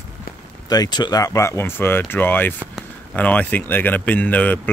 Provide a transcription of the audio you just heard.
They took that black one for a drive, and I think they're going to bin the